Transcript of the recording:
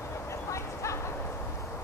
That's my stuff.